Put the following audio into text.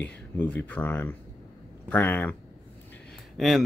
Movie Prime. And